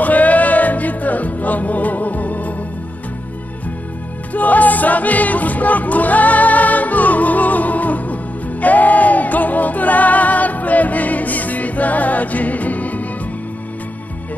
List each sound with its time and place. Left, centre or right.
0.0 s music: left
4.3 s music: left